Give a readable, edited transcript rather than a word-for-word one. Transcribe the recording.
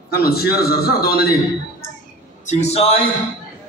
Kan rawn chhiar zar zar dawn a ni. Thingsai.